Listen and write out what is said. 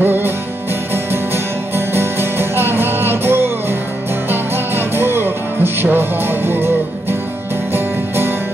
A hard work, it's sure hard work.